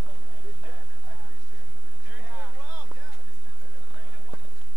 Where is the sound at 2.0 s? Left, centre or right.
Right.